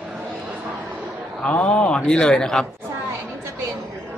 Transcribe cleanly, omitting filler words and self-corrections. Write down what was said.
อ๋อ นี่เลยนะครับ ใช่ อันนี้จะเป็น